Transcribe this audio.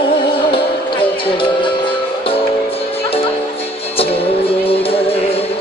가자. 서로의.